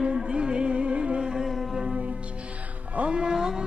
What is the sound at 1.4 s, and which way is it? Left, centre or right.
Music, centre.